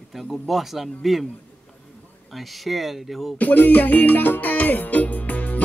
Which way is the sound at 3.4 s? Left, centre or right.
Left.